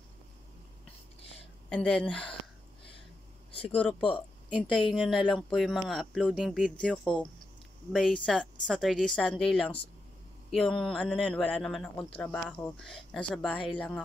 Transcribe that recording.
And then, siguro po, hintayin nyo na lang po yung mga uploading video ko by Saturday, Sunday lang. Yung ano na yun, wala naman akong trabaho. Nasa bahay lang.